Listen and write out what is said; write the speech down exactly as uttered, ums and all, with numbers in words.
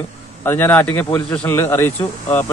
അത് ഞാൻ ആറ്റിങ്ങൽ പോലീസ് സ്റ്റേഷനിൽ അറിയിച്ചു.